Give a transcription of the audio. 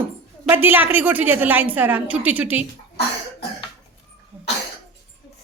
બધી લાકડી ગોઠવી દે તો લાઈન સર આમ છૂટી છૂટી.